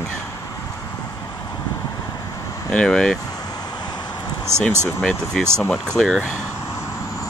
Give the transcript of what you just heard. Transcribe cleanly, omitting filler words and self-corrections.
Anyway, seems to have made the view somewhat clear.